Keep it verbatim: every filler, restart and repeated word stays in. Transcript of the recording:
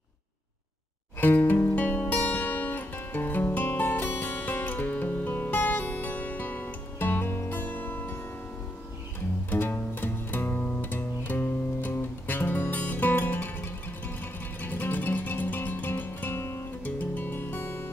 (no speech)